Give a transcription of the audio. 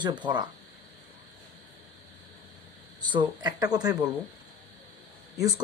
ভরা। সো একটা কথাই বলবো, ইউজ।